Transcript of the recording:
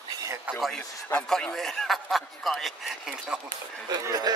Yeah, I've got you. I've got you here. I've got you. You know.